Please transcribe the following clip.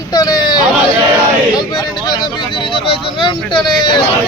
వెంటనే 42% BC reservation వెంటనే.